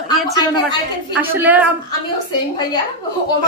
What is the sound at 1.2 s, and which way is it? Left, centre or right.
Speech, centre.